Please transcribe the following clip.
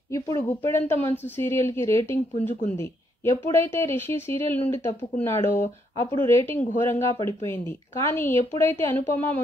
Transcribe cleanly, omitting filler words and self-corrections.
ఇప్పుడు గుప్పెడంత మనసు సీరియల్కి రేటింగ్ పుంజుకుంది. ఎప్పుడైతే రిషి సీరియల్ నుండి తప్పుకున్నాడో అప్పుడు రేటింగ్ ఘోరంగా పడిపోయింది. కానీ ఎప్పుడైతే అనుపమ.